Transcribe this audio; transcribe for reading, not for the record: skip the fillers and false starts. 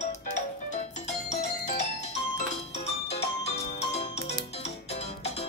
(no speech)